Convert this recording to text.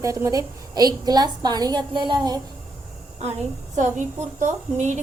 त्यामध्ये 1 ग्लास पाणी घातलेलं आहे आणि चवीपुरतं मीठ.